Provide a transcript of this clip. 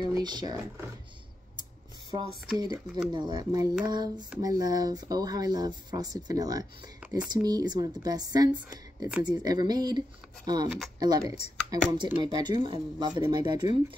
Sure. Frosted Vanilla. My love, my love. Oh, how I love Frosted Vanilla. This to me is one of the best scents that Scentsy has ever made. I love it. I warmed it in my bedroom. I love it in my bedroom.